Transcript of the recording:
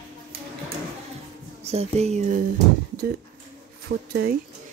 Vous avez deux fauteuils.